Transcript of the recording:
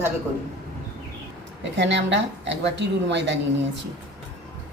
করি। এখানে আমরা এক বাটি রুল ময়দা নিয়ে নিয়েছি।